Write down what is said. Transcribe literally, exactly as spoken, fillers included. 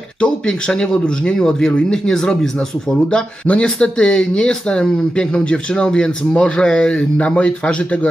To upiększenie w odróżnieniu od wielu innych nie zrobi z nas ufoluda. No niestety nie jestem piękną dziewczyną, więc może na mojej twarzy tego